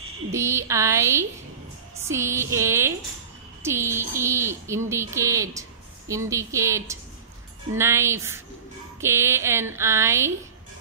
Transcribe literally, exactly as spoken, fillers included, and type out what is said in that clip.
D I C A T E, indicate, indicate. Knife, K N I.